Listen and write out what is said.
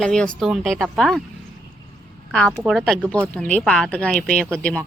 అవి వస్తూ ఉంటాయి తప్ప కాపు కూడా తగ్గిపోతుంది పాతగా అయిపోయే కొద్ది మొక్క.